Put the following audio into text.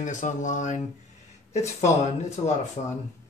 This online. It's fun. It's a lot of fun.